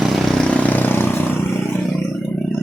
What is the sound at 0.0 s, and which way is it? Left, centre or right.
Vehicle, centre.